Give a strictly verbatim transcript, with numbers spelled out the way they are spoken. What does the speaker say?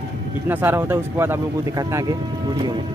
कितना सारा होता है उसके बाद आप लोगों को दिखाते हैं आगे वीडियो में।